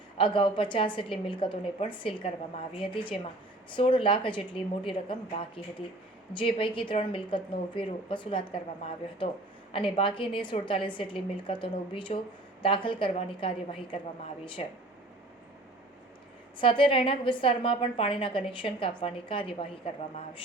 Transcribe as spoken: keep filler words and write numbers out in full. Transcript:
અગાઉ પચાસ જેટલી મિલકતોને પણ સીલ કરવામાં આવી હતી, જેમાં સોળ લાખ જેટલી મોટી રકમ બાકી હતી, જે પૈકી ત્રણ મિલકતનો વેરો વસૂલાત કરવામાં આવ્યો હતો અને બાકીની સુડતાલીસ જેટલી મિલકતોનો બીજો દાખલ કરવાની કાર્યવાહી કરવામાં આવી છે. સાથે રહેણાંક વિસ્તારમાં પણ પાણીના કનેક્શન કાપવાની કાર્યવાહી કરવામાં આવશે.